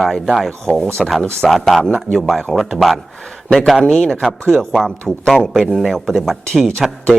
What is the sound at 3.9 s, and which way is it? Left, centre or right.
Speech, centre.